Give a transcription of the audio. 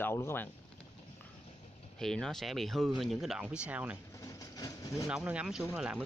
Độ luôn các bạn, thì nó sẽ bị hư những cái đoạn phía sau này. Nước nóng nó ngấm xuống nó làm cái.